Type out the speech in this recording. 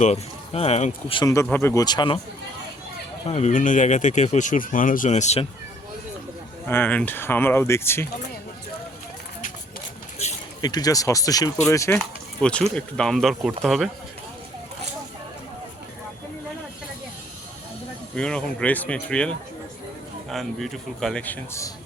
হ্যাঁ, খুব সুন্দরভাবে গোছানো। হ্যাঁ, বিভিন্ন জায়গা থেকে প্রচুর মানুষজন এসছেন অ্যান্ড আমরাও দেখছি। একটু জাস্ট হস্তশিল্প রয়েছে প্রচুর, একটু দাম দর করতে হবে। বিভিন্ন রকম dress material and beautiful collections.